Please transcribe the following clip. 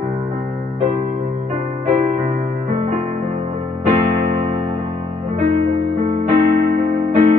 (no speech)